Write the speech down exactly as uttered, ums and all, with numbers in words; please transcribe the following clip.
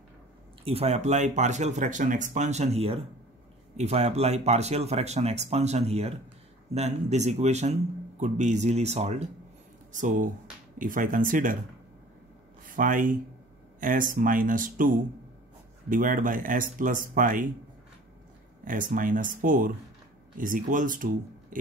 If I apply partial fraction expansion here, if I apply partial fraction expansion here, then this equation could be easily solved. So if I consider phi s minus two divided by s plus five s minus four is equals to.